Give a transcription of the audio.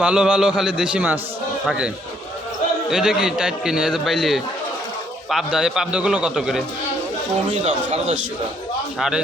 ভালো ভালো খালি দেশি মাছ থাকে। এটা কি টাইট কিনে? এই যে বাইলে পাবদা, এই পাবদাগুলো কত করে? কমই দাম, 450 টাকা। সাড়ে।